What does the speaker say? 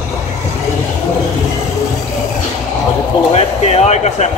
Olisit tullut hetkeä aikaisemmin.